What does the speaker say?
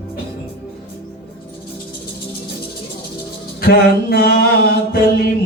కన్నా తల్లి.